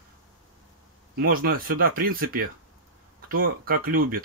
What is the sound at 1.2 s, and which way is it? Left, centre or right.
Speech, right.